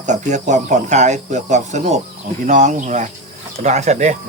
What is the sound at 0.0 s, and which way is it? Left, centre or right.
Speech, right.